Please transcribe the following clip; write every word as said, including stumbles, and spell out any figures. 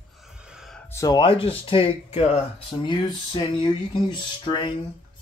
So I just take uh, some used sinew. You can use string.